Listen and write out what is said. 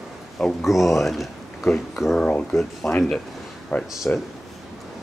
Oh, good. Good girl. Good. Find it. All right, sit.